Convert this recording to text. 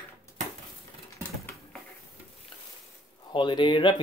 Holiday wrapping.